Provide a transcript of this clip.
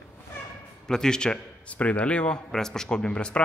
Platišče spredaj levo, brez poškodb in brez.